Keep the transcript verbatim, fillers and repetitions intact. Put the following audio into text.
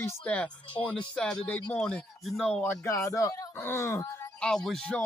Freestyle on a Saturday morning. You know, I got up. Uh, I was young.